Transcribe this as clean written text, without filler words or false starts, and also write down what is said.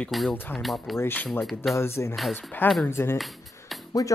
Real-time operation like it does and has patterns in it, which